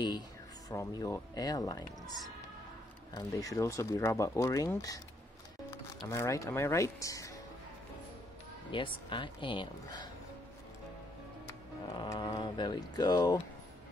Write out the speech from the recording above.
From your airlines, and they should also be rubber o-ringed. Am I right? Am I right? Yes, I am. There we go.